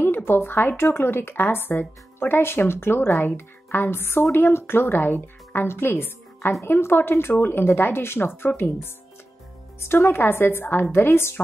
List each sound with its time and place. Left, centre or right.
0.0 s speech: left
9.8 s speech: left